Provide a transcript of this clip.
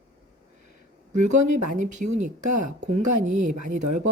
물건을 많이 비우니까 공간이 많이 넓어.